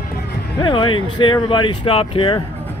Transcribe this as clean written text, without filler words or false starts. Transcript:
Anyway, you can see everybody stopped here.